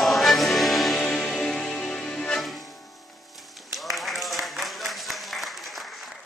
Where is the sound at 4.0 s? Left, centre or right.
Centre.